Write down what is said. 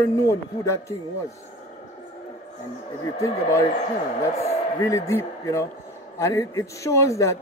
Known who that king was. And if you think about it, that's really deep. And it shows that.